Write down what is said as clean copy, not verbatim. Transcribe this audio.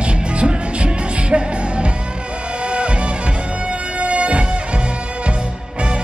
Zmęczysz się.